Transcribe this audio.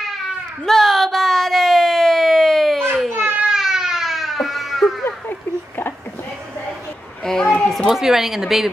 Nobody! Who the heck is Gaga? And he's supposed to be running in the baby.